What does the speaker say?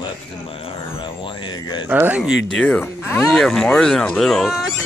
Left in my heart. I want you guys. I think you do. I think you have more than a little.